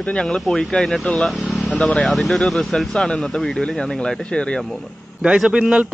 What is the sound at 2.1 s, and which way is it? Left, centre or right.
A man's voice, centre.